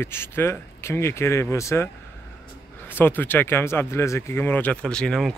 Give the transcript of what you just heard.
Tushdi. Kimga kerak bo'lsa, sotuvchi akamiz Abdulaziz akaga murojaat qilishingiz mumkin.